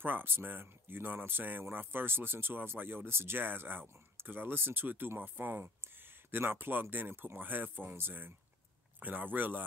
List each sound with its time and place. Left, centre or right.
0.0 s speech: right